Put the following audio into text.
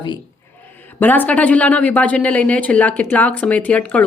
બનાસકાંઠા જિલ્લાના વિભાજનને લઈને છેલ્લા કેટલાક સમયથી અટકળો.